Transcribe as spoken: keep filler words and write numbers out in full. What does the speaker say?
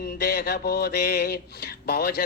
ദേഹബോധേ ഭവജ.